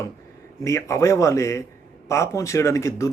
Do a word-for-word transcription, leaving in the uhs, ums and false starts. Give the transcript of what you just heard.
నీ అవయవాలే పాపం చేయడానికి దుర్.